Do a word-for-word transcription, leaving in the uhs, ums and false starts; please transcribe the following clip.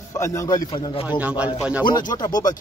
Anyango alifanyanga Bob. Anyango alifanya Bob. Unajua hata Bob.